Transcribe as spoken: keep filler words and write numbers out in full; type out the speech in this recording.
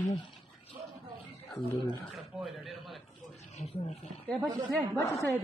الحمد لله. بچ.